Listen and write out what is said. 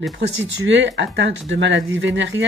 Les prostituées atteintes de maladies vénériennes.